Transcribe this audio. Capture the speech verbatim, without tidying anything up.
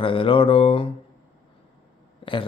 Del Oro,